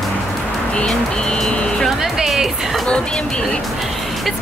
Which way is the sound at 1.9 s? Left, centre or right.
Centre.